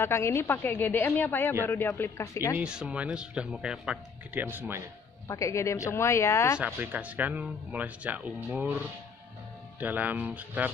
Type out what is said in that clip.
Belakang ini pakai GDM ya Pak ya, baru diaplikasikan. Ini semua ini sudah mau kayak pakai GDM semuanya. Pakai GDM semua ya. Itu saya aplikasikan mulai sejak umur dalam sekitar